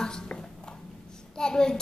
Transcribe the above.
That will.